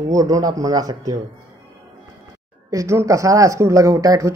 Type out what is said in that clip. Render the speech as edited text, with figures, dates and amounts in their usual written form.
वो ड्रोन आप मंगा सकते हो। इस ड्रोन का सारा स्क्रू लगभग टाइट हो।